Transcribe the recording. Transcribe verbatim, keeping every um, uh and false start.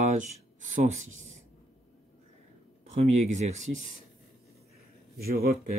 Page cent six. Premier exercice. Je repère.